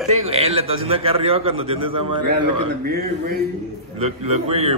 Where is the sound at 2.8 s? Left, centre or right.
Right.